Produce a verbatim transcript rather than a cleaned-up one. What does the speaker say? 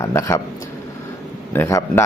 นะครับ นะครับ